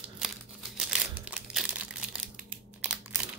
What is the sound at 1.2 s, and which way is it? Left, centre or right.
Crumpling, centre.